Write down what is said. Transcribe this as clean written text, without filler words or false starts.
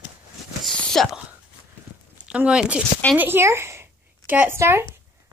So, I'm going to end it here. Get started.